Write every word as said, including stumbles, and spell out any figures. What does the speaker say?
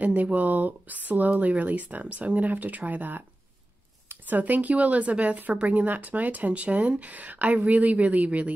And they will slowly release them. So I'm gonna have to try that. So thank you, Elizabeth, for bringing that to my attention. I really, really, really